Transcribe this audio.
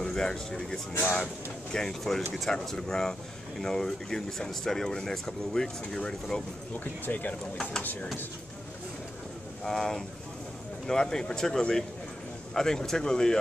To actually get some live game footage, get tackled to the ground. You know, it gives me something to study over the next couple of weeks and get ready for the opener. What could you take out of only 3 series? You know, I think particularly.